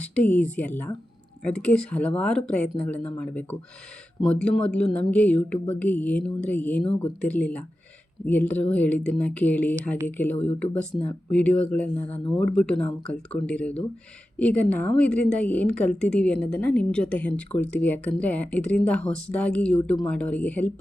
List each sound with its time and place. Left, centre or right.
0.0 s speech: centre
12.0 s speech: left
12.4 s speech: centre